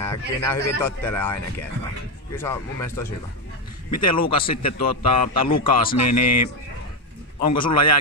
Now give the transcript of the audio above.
Kyllä nämä hyvin tottelee ainakin. Että kyllä se on mun mielestä tosi hyvä. Miten Lukas sitten, tai Lukas, niin onko sulla